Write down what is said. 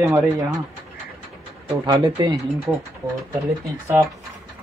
हमारे यहाँ, तो उठा लेते हैं इनको और कर लेते हैं साफ।